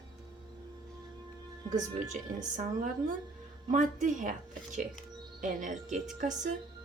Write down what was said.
Qız bürcü insanlarının maddi həyatdakı energetikası.